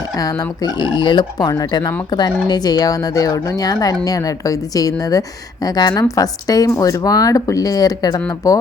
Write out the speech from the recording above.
നമുക്ക് എളുപ്പമാണ് കേട്ടോ, നമുക്ക് തന്നെ ചെയ്യാവുന്നതേ ഉള്ളൂ. ഞാൻ തന്നെയാണ് കേട്ടോ ഇത് ചെയ്യുന്നത്. കാരണം ഫസ്റ്റ് ടൈം ഒരുപാട് പുല്ല് കയറി കിടന്നപ്പോൾ.